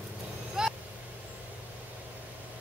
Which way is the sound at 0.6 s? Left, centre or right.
Centre.